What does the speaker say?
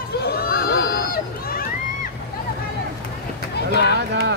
يلا عادة.